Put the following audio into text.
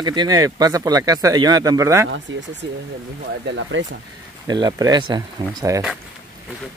Que tiene, pasa por la casa de Jonathan, ¿verdad? Ah, sí, ese sí es el mismo, de la presa. De la presa, vamos a ver.